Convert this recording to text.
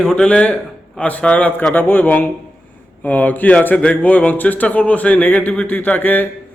হোটেলে আজ সারা রাত কাটাবো এবং কি আছে দেখবো এবং চেষ্টা করব সেই নেগেটিভিটিটাকে।